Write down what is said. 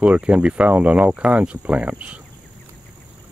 Can be found on all kinds of plants.